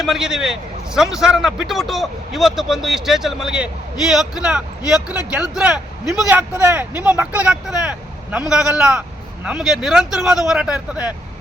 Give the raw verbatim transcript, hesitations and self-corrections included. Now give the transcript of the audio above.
ಮಲಗಿದೀವಿ. ಸಂಸಾರನ ಬಿಟ್ಬಿಟ್ಟು ಇವತ್ತು ಬಂದು ಈ ಸ್ಟೇಜಲ್ಲಿ ಮಲಗಿ ಈ ಹಕ್ಕನ್ನ ಈ ಹಕ್ಕನ್ನ ಗೆಲ್ದ್ರೆ ನಿಮಗೆ ಆಗ್ತದೆ, ನಿಮ್ಮ ಮಕ್ಕಳಿಗೆ ಆಗ್ತದೆ, ನಮಗಾಗಲ್ಲ. ನಮಗೆ ನಿರಂತರವಾದ ಹೋರಾಟ ಇರ್ತದೆ.